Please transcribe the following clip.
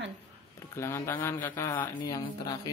Pergelangan tangan kakak, ini yang terakhir.